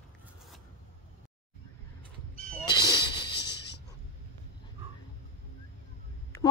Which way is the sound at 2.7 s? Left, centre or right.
Left.